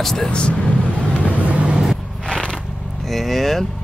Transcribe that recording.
Watch this. And.